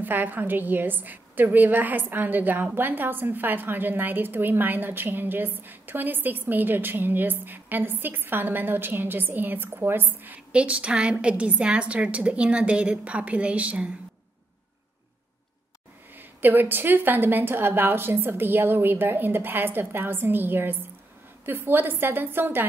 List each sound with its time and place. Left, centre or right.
0.0 s a woman's voice: right
10.5 s a woman's voice: centre
16.2 s a woman's voice: right